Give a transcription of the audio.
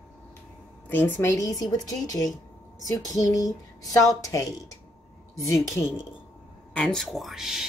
Things made easy with Gigi. Zucchini sauteed, zucchini, and squash.